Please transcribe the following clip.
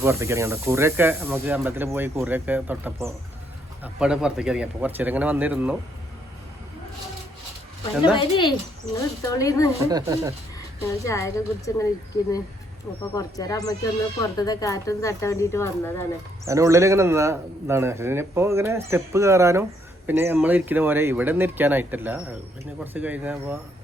പുറത്തേക്ക് ഇറങ്ങിയുണ്ട്. കുറേയൊക്കെ നമുക്ക് അമ്പലത്തിൽ പോയി കുറേയൊക്കെ തൊട്ടപ്പോൾ അപ്പാടെ പുറത്തേക്ക് ഇറങ്ങി. അപ്പോൾ കുറച്ച് നേരം ഇങ്ങനെ വന്നിരുന്നു. നിങ്ങൾ എടുത്തോളീന്ന്. ഞങ്ങൾ ചായയൊക്കെ കുടിച്ച് ഇങ്ങനെ ഇരിക്കുന്നു. അപ്പൊ കുറച്ചേരം അമ്മയ്ക്ക് ഒന്ന് പുറത്തത്തെ കാറ്റൊന്ന് തട്ടാൻ വേണ്ടിട്ട് വന്നതാണ്. അതിനുള്ളിൽ ഇങ്ങനെ നിന്നാ ഇതാണ്. പക്ഷേ ഇനിയിപ്പോൾ ഇങ്ങനെ സ്റ്റെപ്പ് കയറാനും പിന്നെ നമ്മൾ ഇരിക്കുന്ന പോലെ ഇവിടെ ഒന്നും ഇരിക്കാനായിട്ടില്ല. പിന്നെ കുറച്ച് കഴിഞ്ഞപ്പോൾ.